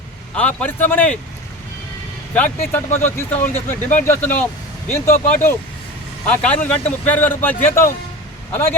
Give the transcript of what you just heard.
ఆ పరిశ్రమని ఫ్యాక్టరీ చట్టపరిధిలో తీసుకురావాలని చెప్పి డిమాండ్ చేస్తున్నాం. దీంతో పాటు ఆ కార్మికులు వెంటనే 36,000 రూపాయల జీతం, అలాగే.